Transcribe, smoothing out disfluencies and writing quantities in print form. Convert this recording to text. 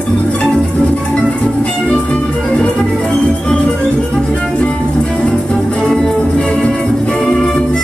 (no speech)